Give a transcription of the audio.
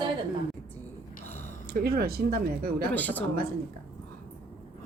써야 된다. 그치. 그 일요일 쉰다며. 그 우리 아빠 안 맞으니까.